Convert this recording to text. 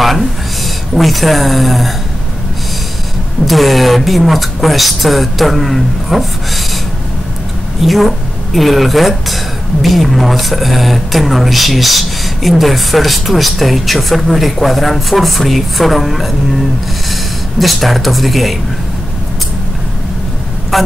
With the BEEmod quest turned off, you will get BEEmod technologies in the first two stages of every quadrant for free from the start of the game. And